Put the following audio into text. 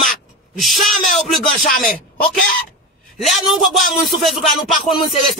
Jamè au plus grand jamais. Ok? Lè nou kwè moun sou Facebook la, nou pa konn moun, se.